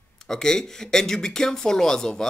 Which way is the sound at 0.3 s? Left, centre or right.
Centre.